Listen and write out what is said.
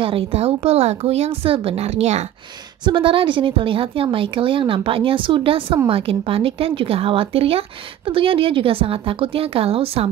Cari tahu pelaku yang sebenarnya. Sementara di sini terlihatnya Michael yang nampaknya sudah semakin panik dan juga khawatir ya. Tentunya dia juga sangat takut ya kalau sampai